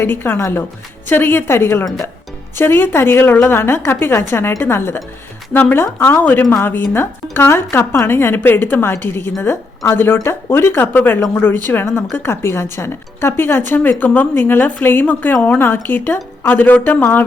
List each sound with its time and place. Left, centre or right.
0.0 s speech: left